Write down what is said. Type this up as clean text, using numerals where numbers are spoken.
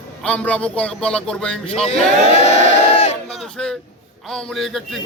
আমরা মোকাবেলা করবো ইনশাআল্লাহ। বাংলাদেশে আওয়ামী লীগ একটি।